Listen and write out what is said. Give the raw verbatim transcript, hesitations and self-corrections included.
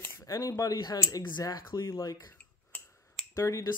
If anybody had exactly like thirty to